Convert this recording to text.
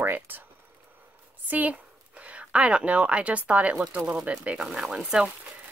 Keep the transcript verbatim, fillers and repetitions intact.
It. See? I don't know. I just thought it looked a little bit big on that one. So